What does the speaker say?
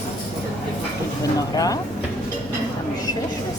Виноград, там ще щось.